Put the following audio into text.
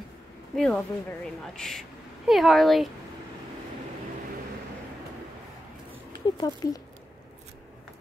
We love her very much. Hey, Harley. Hey, puppy.